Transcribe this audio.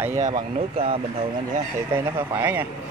Bằng nước bình thường anh chị ha, thì cây nó phải khỏe nha.